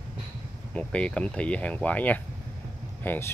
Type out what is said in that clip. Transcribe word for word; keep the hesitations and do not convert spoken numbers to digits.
Một cây cẩm thị hàng quải nha, hàng.